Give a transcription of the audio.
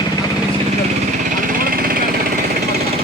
ಅದು ಮಿಷಿನ್ಗಳು. ಅದು ನೋಡೋದಕ್ಕೆ.